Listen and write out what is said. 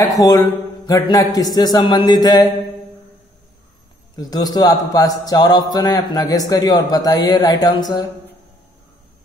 Whole घटना किससे संबंधित है? तो दोस्तों आपके पास चार ऑप्शन है, अपना गेस करिए और बताइए राइट आंसर।